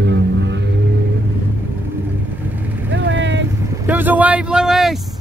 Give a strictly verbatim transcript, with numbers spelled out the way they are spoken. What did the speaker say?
Lewis! Give us a wave, Lewis!